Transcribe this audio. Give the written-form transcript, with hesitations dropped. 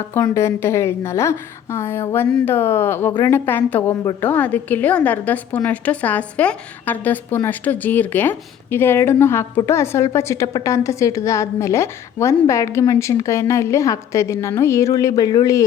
ಹಾಕ್ಕೊಂಡೆ ಅಂತ ಹೇಳಿದ್ನಲ್ಲ, ಒಂದು ಒಗ್ಗರಣೆ ಪ್ಯಾನ್ ತೊಗೊಂಬಿಟ್ಟು ಅದಕ್ಕಿಲ್ಲಿ ಒಂದು ಅರ್ಧ ಸ್ಪೂನಷ್ಟು ಸಾಸಿವೆ, ಅರ್ಧ ಸ್ಪೂನಷ್ಟು ಜೀರಿಗೆ, ಇದೆರಡನ್ನೂ ಹಾಕ್ಬಿಟ್ಟು ಅದು ಸ್ವಲ್ಪ ಚಿಟಪಟ ಅಂತ ಸಿಡಿದಾದಮೇಲೆ ಒಂದು ಬ್ಯಾಡಗಿ ಮೆಣಸಿನ್ಕಾಯಿನ ಇಲ್ಲಿ ಹಾಕ್ತಾಯಿದ್ದೀನಿ ನಾನು. ಈರುಳ್ಳಿ ಬೆಳ್ಳುಳ್ಳಿ.